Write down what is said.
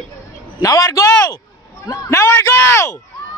Nawar go! Nawar go!